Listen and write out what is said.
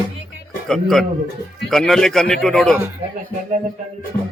ಕಣ್ಣಲ್ಲಿ ಕಣ್ಣಿಟ್ಟು ನೋಡು. ಕಣ್ಣಲ್ಲಿ ಕಣ್ಣಿಟ್ಟು.